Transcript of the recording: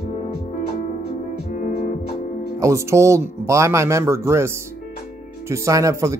I was told by my member Gris to sign up for the